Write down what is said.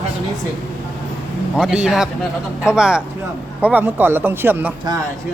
ถ้าตัวนี้สึก อ๋อดีนะครับ ใช่ไหมเราต้อง เพราะว่า เชื่อม เพราะว่าเมื่อก่อนเราต้องเชื่อมเนาะ ใช่เชื่อม